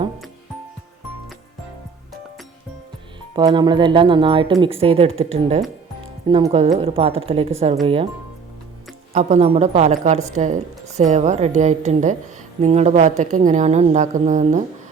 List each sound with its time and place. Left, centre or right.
3.3 s speech: centre
9.1 s speech: right